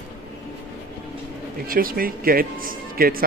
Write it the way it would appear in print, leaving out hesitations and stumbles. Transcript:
Excuse me, gate.